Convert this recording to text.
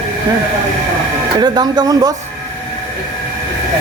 হ্যাঁ, এটার দাম কেমন বস?